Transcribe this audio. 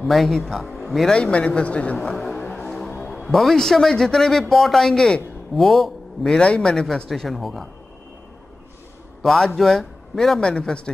मैं ही था, मेरा ही मैनिफेस्टेशन था। भविष्य में जितने भी पॉट आएंगे वो मेरा ही मैनिफेस्टेशन होगा। तो आज जो है मेरा मैनिफेस्टेशन।